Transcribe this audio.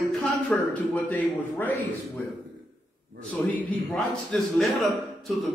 Contrary to what they was raised with. So he writes this letter to the